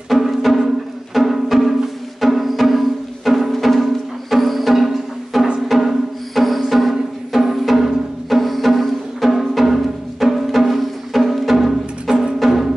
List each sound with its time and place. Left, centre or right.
0.1 s music: centre